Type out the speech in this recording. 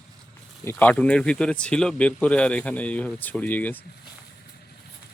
এই কার্টুনের ভিতরে ছিল, বের করে আর এখানে এইভাবে ছড়িয়ে গেছে।